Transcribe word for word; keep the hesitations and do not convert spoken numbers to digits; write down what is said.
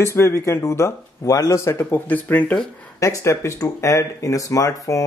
This way we can do the wireless setup of this printer. Next step is to add in a smartphone.